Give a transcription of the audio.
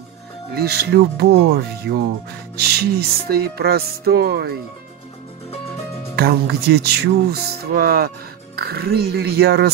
Лишь любовью чистой и простой. Там, где чувства крылья.